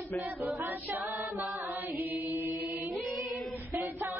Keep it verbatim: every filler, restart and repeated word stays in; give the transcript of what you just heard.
ישמחו השמיים.